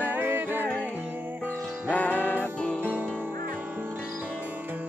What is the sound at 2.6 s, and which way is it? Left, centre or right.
Music, left.